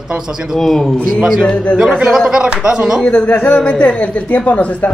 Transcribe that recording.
Estamos haciendo espacio. Yo creo que le va a tocar raquetazo, ¿no? Sí, desgraciadamente el tiempo nos está.